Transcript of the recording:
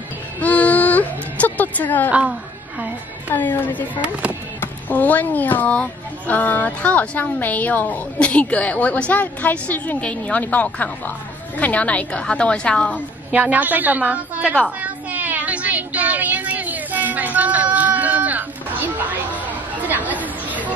嗯，ちょっと違う。啊，はい。我问你哦，他好像没有那个哎，我现在开视讯给你，然后你帮我看好不好？看你要哪一个？好，等我一下哦。你要这个吗？这个。对，买350克的。100，这两个就是。